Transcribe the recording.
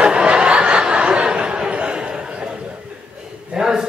Now